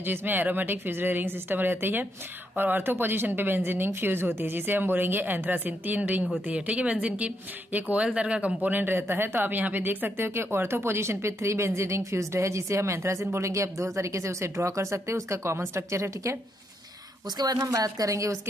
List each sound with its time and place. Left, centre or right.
0.0 s a woman's voice: right
8.7 s speech: right
17.6 s speech: right